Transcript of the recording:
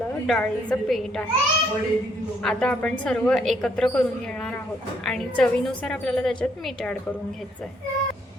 डाळीचं पीठ आहे. आता आपण सर्व एकत्र करून घेणार आहोत आणि चवीनुसार आपल्याला त्याच्यात मीठ ॲड करून घ्यायचं आहे.